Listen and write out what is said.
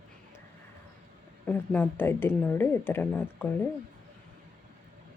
ಇವಾಗ ನಾದ್ತಾ ಇದ್ದೀನಿ ನೋಡಿ, ಈ ಥರ ನಾದ್ಕೊಳ್ಳಿ.